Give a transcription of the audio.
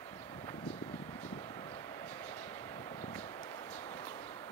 (no speech)